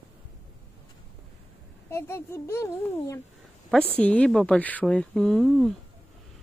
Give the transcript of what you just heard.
Это тебе, мне. Спасибо большое.